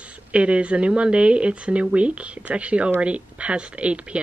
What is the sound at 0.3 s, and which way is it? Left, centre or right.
Speech, right.